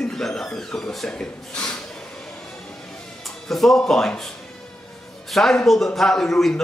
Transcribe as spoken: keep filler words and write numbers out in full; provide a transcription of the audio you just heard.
Think about that for a couple of seconds. For four points, sizable but partly ruined.